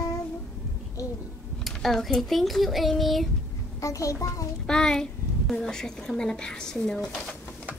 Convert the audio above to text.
Amy. Okay, thank you, Amy. Okay, bye. Bye. Oh my gosh, I think I'm gonna pass a note.